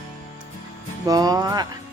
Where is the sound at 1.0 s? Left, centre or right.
Centre.